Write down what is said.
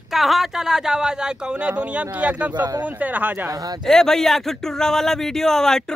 कहाँ चला जावा जाए, कौने दुनिया में की एकदम सुकून से रहा जाए। ए भैया, एक ठो टुर्रा वाला वीडियो आवा है।